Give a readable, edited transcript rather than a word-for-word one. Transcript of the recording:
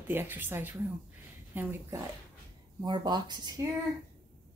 The exercise room. And we've got more boxes here.